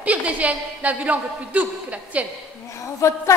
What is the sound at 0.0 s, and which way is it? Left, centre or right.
A woman's voice, centre.